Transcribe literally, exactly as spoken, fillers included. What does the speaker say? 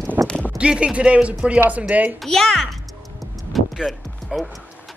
Do you think today was a pretty awesome day? Yeah. Good. Oh.